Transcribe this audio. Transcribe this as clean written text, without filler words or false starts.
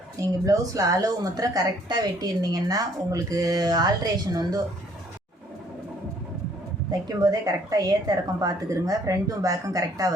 நீங்கள் ப்ளவுஸில் அளவு மாத்திரம் கரெக்டாக வெட்டியிருந்தீங்கன்னா உங்களுக்கு ஆல்ட்ரேஷன் வந்து தைக்கும்போதே கரெக்டாக ஏற்ற இறக்கம் பார்த்துக்கிறங்க. ஃப்ரண்ட்டும் பேக்கும் கரெக்டாக.